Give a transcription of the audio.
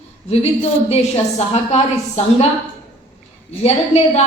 ವಿವಿಧೋದ್ದೇಶ ಸಹಕಾರಿ ಸಂಘ. ಎರಡನೇದಾಗಿ.